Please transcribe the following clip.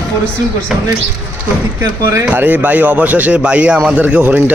পরিশ্রম করছে অনেক প্রতীক্ষার পরে। আরে ভাই, অবশেষে ভাইয়া আমাদেরকে হরিণটা।